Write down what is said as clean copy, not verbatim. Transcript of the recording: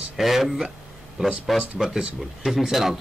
Have plus past participle. شوف مثال على.